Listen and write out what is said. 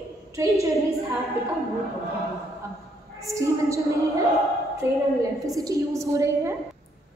Train journeys have become more comfortable. अब steam engine नहीं है, train and electricity use हो रही है।